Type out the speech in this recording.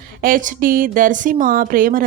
HD Tharsima.